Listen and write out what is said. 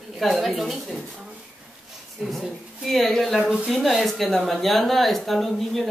No es Cada día, lo mismo. Sí. Sí. Y la rutina es que en la mañana están los niños.